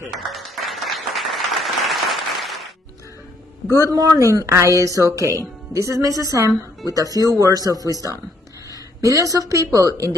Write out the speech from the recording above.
Good morning, ISOK. This is Mrs. M with a few words of wisdom. Millions of people in the